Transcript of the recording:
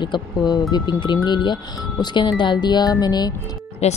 Cup whipping cream ले लिया, उसके अंदर डाल दिया मैंने।